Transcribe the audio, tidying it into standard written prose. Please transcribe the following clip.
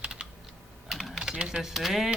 CSS에.